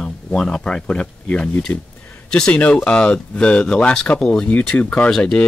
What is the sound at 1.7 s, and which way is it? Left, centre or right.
Speech, left.